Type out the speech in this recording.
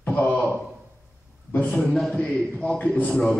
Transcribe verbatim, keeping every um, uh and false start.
تا به سنت پاک اسلامی.